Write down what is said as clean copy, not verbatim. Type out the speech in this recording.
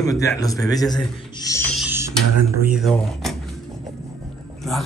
Ya, los bebés ya se... Shh, no hagan ruido. No hagan.